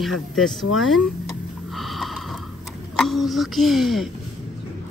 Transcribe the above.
We have this one. Oh, look it.